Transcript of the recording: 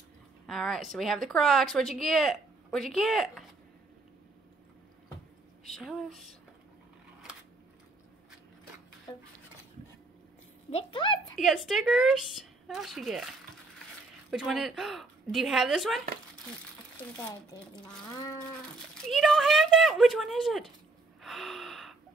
All right, so we have the Crocs. What'd you get? What'd you get? Show us. Stickers? You got stickers? What else you get? Which one is? Do you have this one? I think I do not. You don't have that? Which one is it?